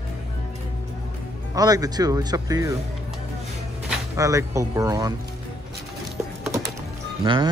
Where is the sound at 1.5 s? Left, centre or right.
Centre.